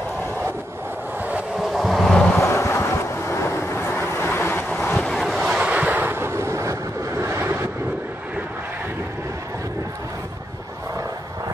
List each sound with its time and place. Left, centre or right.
1.6 s vehicle: centre
2.4 s vehicle: left
4.6 s vehicle: centre
5.7 s vehicle: centre